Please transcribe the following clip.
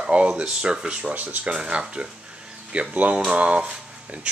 All this surface rust that's going to have to get blown off and